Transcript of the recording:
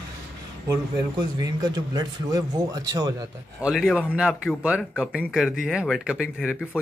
और varicose vein का जो ब्लड फ्लो है वो अच्छा हो जाता है। ऑलरेडी अब हमने आपके ऊपर कपिंग कर दी है, wait cupping therapy for.